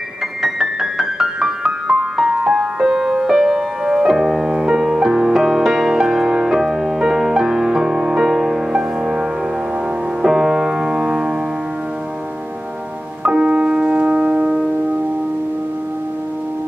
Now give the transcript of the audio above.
(no speech)